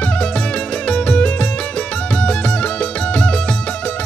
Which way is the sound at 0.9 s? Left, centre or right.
Left.